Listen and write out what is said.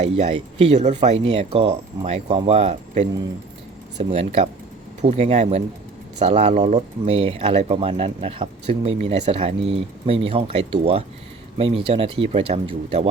ใหญ่ ที่หยุดรถไฟเนี่ยก็หมายความว่าเป็น เสมือนกับพูดง่าย ๆ เหมือนศาลารอรถเมล์อะไรประมาณนั้นนะครับ ซึ่งไม่มีในสถานีไม่มีห้องขายตั๋ว ไม่มีเจ้าหน้าที่ประจำอยู่แต่ว่า